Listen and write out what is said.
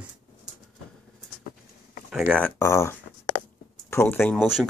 I got Prothane motion